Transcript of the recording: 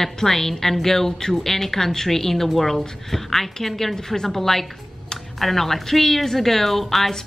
A plane and go to any country in the world. I can guarantee, for example, like, I don't know, like 3 years ago, I